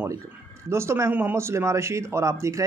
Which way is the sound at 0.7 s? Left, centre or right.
Right.